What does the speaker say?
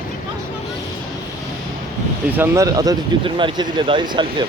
İnsanlar Atatürk Kültür Merkezi ile dair selfie yapıyor.